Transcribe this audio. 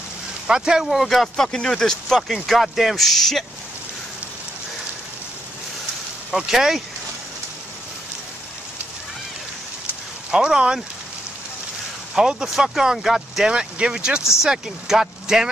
I'll tell you what we're gonna fucking do with this fucking goddamn shit. Okay? Hold on. Hold the fuck on, goddammit. Give it just a second, goddammit.